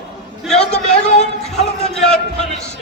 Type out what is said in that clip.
যেহেতু বেগম খালেদা জিয়ার।